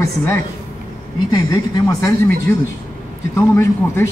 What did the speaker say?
Esse leque, entender que tem uma série de medidas que estão no mesmo contexto.